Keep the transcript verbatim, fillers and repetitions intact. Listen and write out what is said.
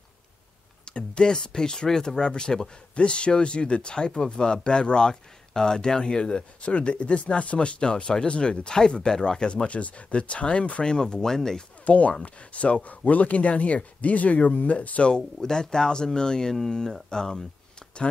This, page three of the reference table, this shows you the type of uh, bedrock uh, down here. The sort of the, this not so much, no, sorry, it doesn't show you the type of bedrock as much as the time frame of when they formed. So we're looking down here. These are your, so that thousand million um, time.